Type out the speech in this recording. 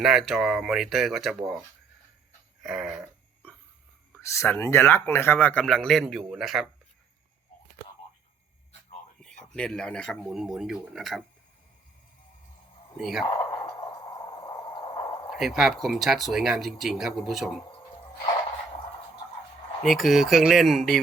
หน้าจอมอนิเตอร์ก็จะบอก สัญลักษณ์นะครับว่ากำลังเล่นอยู่นะครับ นี่ครับเล่นแล้วนะครับ หมุนหมุนอยู่นะครับ นี่ครับ ให้ภาพคมชัดสวยงามจริง ๆ ครับคุณผู้ชม นี่คือเครื่องเล่น